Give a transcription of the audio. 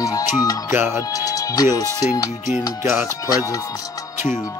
you to God, will send you in God's presence to.